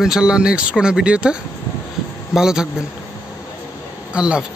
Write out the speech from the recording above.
ইনশাল্লাহ নেক্সট কোনো ভিডিওতে। ভালো থাকবেন, আল্লাহ হাফেজ।